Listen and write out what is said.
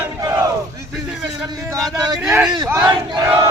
પીજીવીસીએલની દાદાગીરી.